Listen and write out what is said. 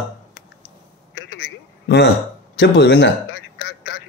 తెలుసు మీకు? చెప్పు, విన్నా.